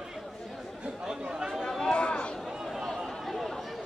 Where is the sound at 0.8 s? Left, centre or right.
Right.